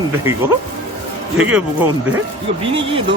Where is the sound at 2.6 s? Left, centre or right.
Right.